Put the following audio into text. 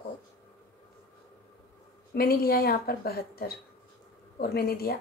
मैंने लिया यहाँ पर 72 और मैंने दिया।